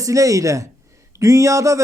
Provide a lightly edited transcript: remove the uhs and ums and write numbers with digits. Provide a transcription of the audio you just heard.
Vesile ile dünyada ve